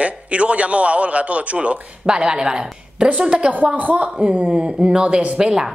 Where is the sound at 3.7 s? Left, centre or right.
Right.